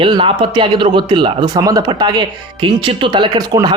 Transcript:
ಎಲ್ಲಿ ನಾಪತ್ತೆ ಆಗಿದ್ರು ಗೊತ್ತಿಲ್ಲ. ಅದಕ್ಕೆ ಸಂಬಂಧಪಟ್ಟ ಹಾಗೆ ಕಿಂಚಿತ್ತು ತಲೆ ಕೆಡಿಸ್ಕೊಂಡು.